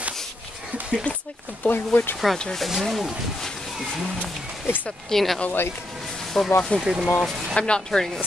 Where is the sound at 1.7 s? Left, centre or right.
Left.